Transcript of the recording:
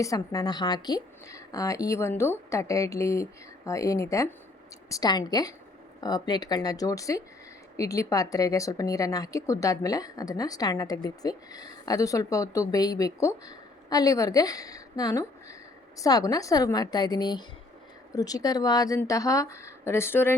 ಸಂಪಣನ ಹಾಕಿ ಈ ಒಂದು ತಟ್ಟೆ ಇಡ್ಲಿ ಏನಿದೆ ಸ್ಟ್ಯಾಂಡ್ಗೆ ಪ್ಲೇಟ್ಗಳನ್ನ ಜೋಡಿಸಿ ಇಡ್ಲಿ ಪಾತ್ರೆಗೆ ಸ್ವಲ್ಪ ನೀರನ್ನು ಹಾಕಿ ಕುದ್ದಾದಮೇಲೆ ಅದನ್ನು ಸ್ಟ್ಯಾಂಡನ್ನ ತೆಗೆದಿಟ್ವಿ. ಅದು ಸ್ವಲ್ಪ ಹೊತ್ತು ಬೇಯಬೇಕು. ಅಲ್ಲಿವರೆಗೆ ನಾನು ಸಾಗುನ ಸರ್ವ್ ಮಾಡ್ತಾಯಿದ್ದೀನಿ. ರುಚಿಕರವಾದಂತಹ ರೆಸ್ಟೋರೆಂಟ್.